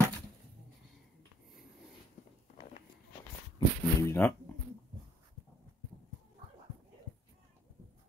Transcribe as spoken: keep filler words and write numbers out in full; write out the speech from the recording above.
Maybe not.